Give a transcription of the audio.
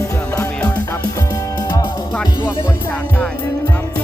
เพื่อหมาแมวนะครับ ทุกท่านร่วมบริจาคได้เลยนะครับ